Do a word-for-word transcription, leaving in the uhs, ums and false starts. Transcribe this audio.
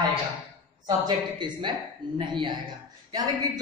आएगा, subject case में नहीं आएगा। यानी कि।